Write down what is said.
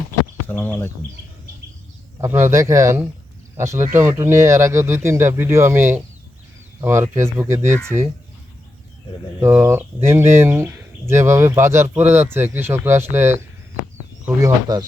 সালাম আলাইকুম। আপনারা দেখেন, আসলে টমেটো নিয়ে এর আগে 2-3টা ভিডিও আমি আমার ফেসবুকে দিয়েছি। তো দিন দিন যেভাবে বাজার পড়ে যাচ্ছে, কৃষকরা আসলে খুবই হতাশ।